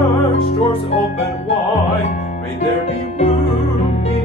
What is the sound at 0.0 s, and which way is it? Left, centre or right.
Music, left.